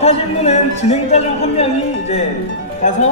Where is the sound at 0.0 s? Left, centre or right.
Left.